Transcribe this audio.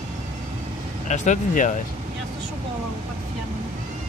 А что ты делаешь? Я сушу голову под феном.